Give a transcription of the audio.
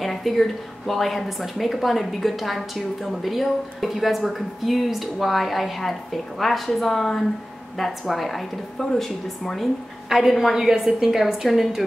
And I figured while I had this much makeup on, it'd be a good time to film a video. If you guys were confused why I had fake lashes on, that's why I did a photo shoot this morning. I didn't want you guys to think I was turned into a